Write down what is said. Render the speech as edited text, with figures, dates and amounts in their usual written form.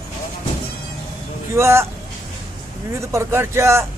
किंवा विविध प्रकारच्या.